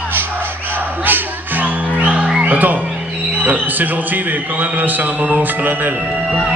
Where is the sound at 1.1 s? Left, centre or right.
Right.